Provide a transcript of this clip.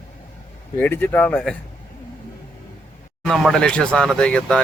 പേടിച്ചിട്ടാണ്. നമ്മുടെ ലക്ഷ്യസ്ഥാനത്തേക്ക് എത്താൻ.